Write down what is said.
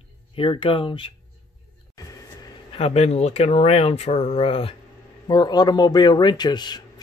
Here it comes. I've been looking around for more automobile wrenches.